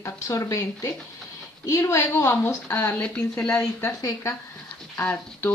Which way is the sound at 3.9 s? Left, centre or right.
Left.